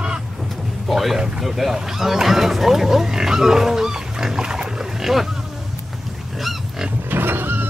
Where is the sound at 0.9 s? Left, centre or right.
Centre.